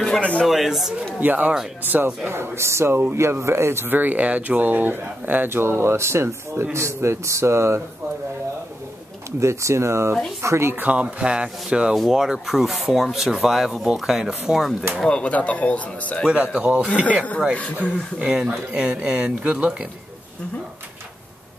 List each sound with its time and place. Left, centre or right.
0.0 s speech: centre
0.5 s speech: centre
1.2 s a man's voice: right
2.2 s speech: right
3.2 s speech: right
9.4 s speech: right
10.9 s speech: right
11.9 s speech: centre
15.0 s speech: centre
16.3 s a man's voice: centre
16.9 s speech: centre
18.2 s speech: centre